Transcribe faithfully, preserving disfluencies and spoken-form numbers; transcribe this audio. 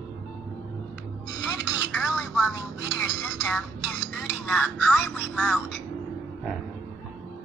Safety early warning radar system is booting up. Highway mode. อ่า